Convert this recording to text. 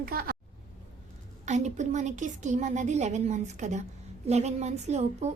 ఇంకా అండ్ ఇప్పుడు మనకి స్కీమ్ అన్నది 11 మంత్స్ కదా. 11 మంత్స్ లోపు.